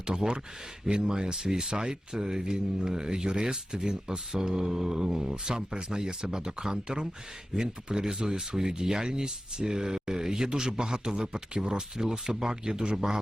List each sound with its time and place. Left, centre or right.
0.0 s speech: right